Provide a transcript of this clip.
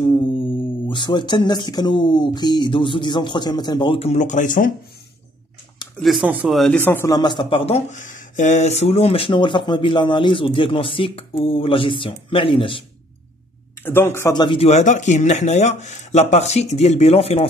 وسواء حتى الناس اللي كانوا كيدوزو des entretiens مثلا بغاو يكملوا قرايتهم licence ولا master pardon، سولوهم شنو هو الفرق ما بين l'analyse وال diagnostic و la gestion. ما عليناش. Donc في هذا la vidéo هذا كيهمنا حنايا la partie ديال ال bilan financier.